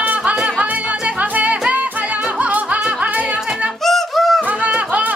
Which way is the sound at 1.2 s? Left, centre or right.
Right.